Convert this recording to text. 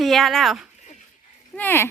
สียแล้ว แน่